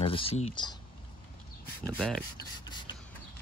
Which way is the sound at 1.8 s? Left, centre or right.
Centre.